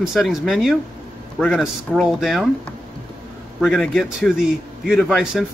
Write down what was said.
Settings menu. We're going to scroll down. We're going to get to the View Device Info.